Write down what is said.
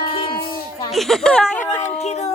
Kids. Kira and Kiddo.